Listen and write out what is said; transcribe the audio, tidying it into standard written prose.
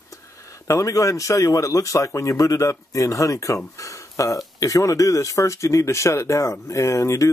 Now let me go ahead and show you what it looks like when you boot it up in Honeycomb. If you want to do this, first you need to shut it down, and you do